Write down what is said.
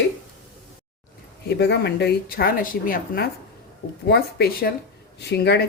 हे बघा मंडळी, छान अशी मी आपणास उपवास स्पेशल शिंगाड्या.